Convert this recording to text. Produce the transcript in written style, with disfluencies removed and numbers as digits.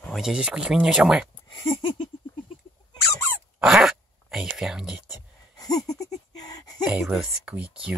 Oh, there's a squeaker in there somewhere. Ah! I found it. I will squeak you.